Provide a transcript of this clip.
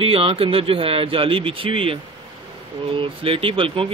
आंख के अंदर जो है जाली बिछी हुई है और स्लेटी पलकों की।